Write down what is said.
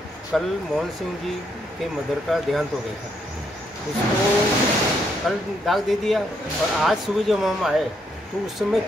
कल मोहन सिंह जी के मदर का देहांत हो गया था, उसको कल दाग दे दिया और आज सुबह जब हम आए तो उस समय।